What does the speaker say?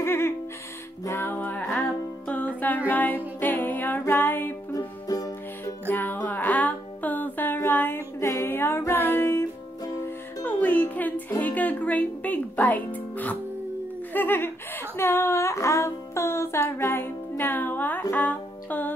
Now our apples are ripe, they are ripe. Now our apples are ripe, they are ripe. We can take a great big bite. Now our apples are ripe, now our apples.